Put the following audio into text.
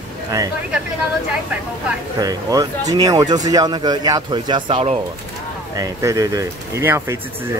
哎，一个便当都加100多块。对，我今天我就是要那个鸭腿加烧肉。哎，对对对，一定要肥滋滋的。